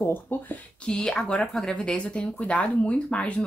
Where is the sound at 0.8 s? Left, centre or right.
Centre.